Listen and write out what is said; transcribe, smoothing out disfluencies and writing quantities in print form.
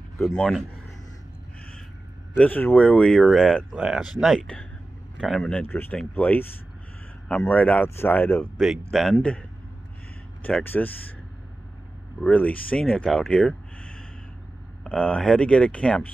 Good morning. This is where we were at last night. Kind of an interesting place. I'm right outside of Big Bend, Texas. Really scenic out here. Had to get a camp.